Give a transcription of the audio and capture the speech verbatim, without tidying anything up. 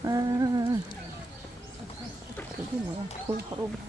아, 저기 뭐야? 돌.